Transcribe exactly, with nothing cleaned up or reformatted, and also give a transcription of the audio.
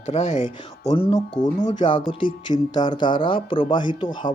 যাত্রায় অন্য কোনো জাগতিক চিন্তার দ্বারা প্রবাহিত।